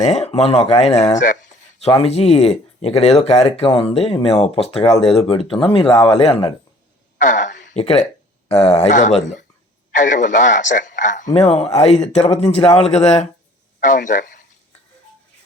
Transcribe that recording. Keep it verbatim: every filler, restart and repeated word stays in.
మొన్న ఒక ఆయన, సార్. స్వామీజీ ఇక్కడ ఏదో కార్యక్రమం ఉంది, మేము పుస్తకాలది ఏదో పెడుతున్నాం, మీరు రావాలి అన్నాడు. ఆ, ఇక్కడే ఆ, హైదరాబాద్లో. హైదరాబాద్ సార్. ఆ, మేము ఐ- తిరుపతి నుంచి రావాలి కదా. అవును సార్.